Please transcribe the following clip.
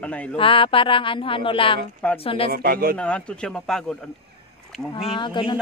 Nylon. Ah, parang anuhan mo lang. Sundan. Mapagod. Na hantod siya mapagod. Ah, ganun.